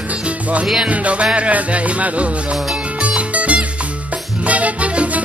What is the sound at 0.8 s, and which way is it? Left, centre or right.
Music, right.